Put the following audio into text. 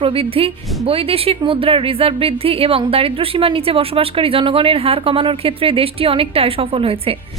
প্রবৃদ্ধি, বৈদেশিক মুদ্রার রিজার্ভ বৃদ্ধি এবং দারিদ্র্যসীমার নিচে বসবাসকারী জনগণের হার কমানোর ক্ষেত্রে দেশটি অনেকটাই সফল হয়েছে।